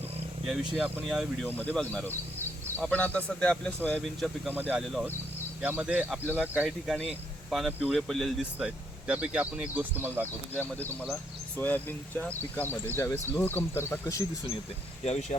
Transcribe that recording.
याविषयी आपण या व्हिडिओमध्ये बघणार आहोत. आपण आता सध्या आपल्या सोयाबीनच्या पिकामध्ये आलेलो आहोत. यामध्ये आपल्याला काही ठिकाणी पानं पिवळे पडलेले दिसत आहेत. त्यापैकी आपण एक गोष्ट तुम्हाला दाखवतो, ज्यामध्ये तुम्हाला सोयाबीनच्या पिकामध्ये ज्यावेळेस लोह कमतरता कशी दिसून येते याविषयी.